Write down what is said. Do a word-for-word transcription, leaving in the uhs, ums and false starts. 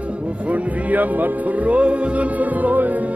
Wovon wir Matrosen träumen.